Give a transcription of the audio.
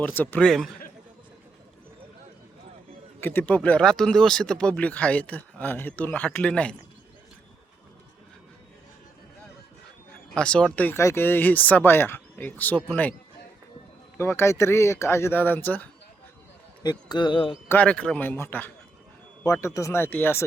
वरचं प्रेम. किती पब्लिक, रातून दिवस इथं पब्लिक आहेत, इथून हटले नाहीत. असं वाटतं की काय काय ही सभा या एक स्वप्न आहे किंवा काहीतरी एक अजितदादांचं एक कार्यक्रम आहे मोठा. वाटतच नाही ते असं.